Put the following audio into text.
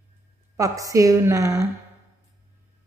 Paksiw na.